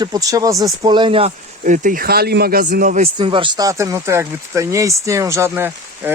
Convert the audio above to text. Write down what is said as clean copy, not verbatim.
Potrzeba zespolenia tej hali magazynowej z tym warsztatem, no to jakby tutaj nie istnieją żadne